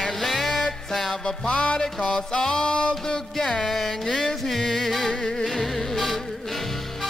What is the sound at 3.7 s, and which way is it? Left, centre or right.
Music, centre.